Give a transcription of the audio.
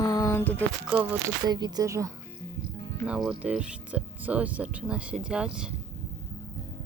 Dodatkowo tutaj widzę, że na łodyżce coś zaczyna się dziać.